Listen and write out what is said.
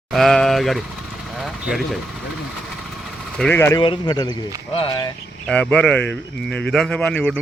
गाडी गाडीच आहे, सगळे गाडीवरच भेटायला की. होय. बरं, विधानसभा निवडणूक.